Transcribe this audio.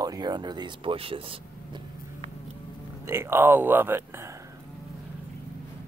Out here under these bushes. They all love it.